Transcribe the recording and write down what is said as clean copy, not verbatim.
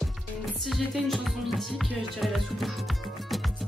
Si j'étais une chanson mythique, je dirais la soupe aux choux.